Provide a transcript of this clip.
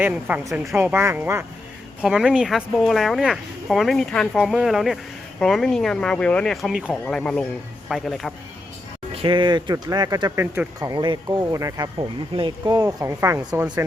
ล่นฝั่งเซ็นทรัลบ้างว่า พอมันไม่มี Hasbro แล้วเนี่ย พอมันไม่มี Transformer แล้วเนี่ย พอมันไม่มีงาน Marvel แล้วเนี่ยเขามีของอะไรมาลงไปกันเลยครับ โอเค จุดแรกก็จะเป็นจุดของเลโก้นะครับผมเลโก้ของฝั่งโซนเซน